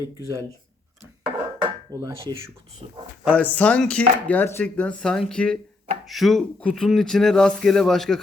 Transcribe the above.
Tek güzel olan şey şu kutusu. Ay, sanki gerçekten sanki şu kutunun içine rastgele başka.